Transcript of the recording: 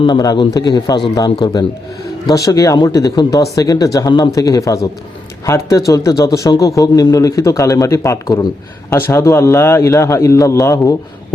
জাহান্নামের আগুন থেকে হেফাজত দান করবেন। দর্শক, এই আমলটি দেখুন, 10 সেকেন্ডে জাহান্নাম থেকে হেফাজত। হাঁটতে চলতে যত সংখ্যক হোক নিম্নলিখিত কালেমাটি পাঠ করুন। আশহাদু আল্লাহ ইলাহা ইল্লাল্লাহু।